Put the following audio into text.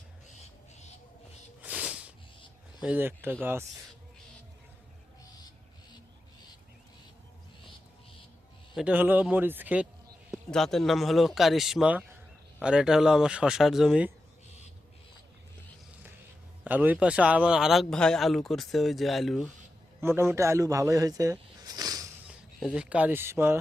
এই যে একটা গাছ, এটা হলো মরিচ ক্ষেত, জাতের নাম হলো কারিশমা। আর এটা হলো আমার শশার জমি। আর ওই পাশে আমার আর এক ভাই আলু করছে, ওই যে আলু, মোটামুটি আলু ভালোই হয়েছে। এই যে কারিশমা।